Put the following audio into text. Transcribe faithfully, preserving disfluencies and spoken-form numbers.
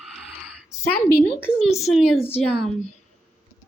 Sen benim kızımsın yazacağım.